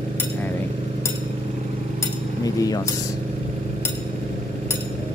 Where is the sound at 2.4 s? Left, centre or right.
Centre.